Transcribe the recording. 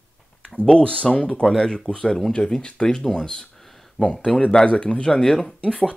Bolsão do Colégio Curso 01, dia 23/11. Bom, tem unidades aqui no Rio de Janeiro, em Fortaleza.